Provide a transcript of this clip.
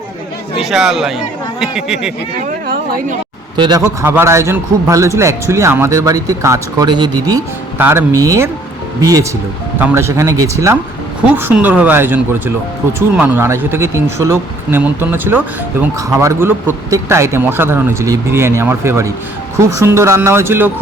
বিশাল line. তো এই দেখো, খাবার আয়োজন খুব ভালো ছিল। অ্যাকচুয়ালি আমাদের বাড়িতে কাজ করে যে দিদি, তার মেয়ের বিয়ে ছিল, তো আমরা সেখানে গেছিলাম। খুব সুন্দরভাবে আয়োজন করেছিল, প্রচুর মানুষ, 250 থেকে 300 লোক নেমন্তন্ন ছিল এবং খাবারগুলো প্রত্যেকটা আইটেম অসাধারণ হয়েছিল। এই বিরিয়ানি আমার ফেভারিট, খুব সুন্দর রান্না হয়েছিল।